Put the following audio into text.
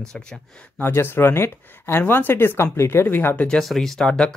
Instruction. Now just run it, and once it is completed, we have to just restart the